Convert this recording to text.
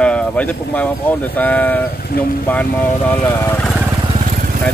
អ្វីទៅពុកម៉ែបងប្អូនដោយសារខ្ញុំបានមកដល់។